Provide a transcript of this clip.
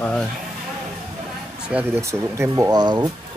Xe thì được sử dụng thêm bộ group.